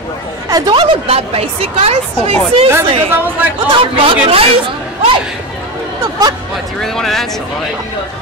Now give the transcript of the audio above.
And do I look that basic, guys? I mean, seriously. No, because I was like, what the fuck? Why is... Wait! What the fuck? What, do you really want an answer? Like,